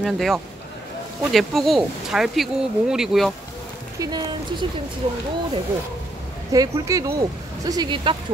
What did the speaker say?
돼요. 꽃 예쁘고 잘 피고 몽울이고요. 키는 70cm 정도 되고 대 굵기도 쓰시기 딱 좋아요.